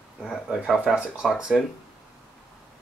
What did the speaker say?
Like how fast it clocks in.